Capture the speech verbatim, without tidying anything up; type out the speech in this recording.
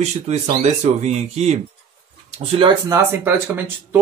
Substituição desse ovinho aqui, os filhotes nascem praticamente